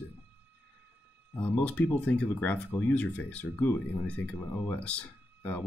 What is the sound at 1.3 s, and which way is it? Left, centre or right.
Speech, left.